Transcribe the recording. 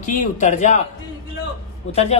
की उतर जा, उतर जा।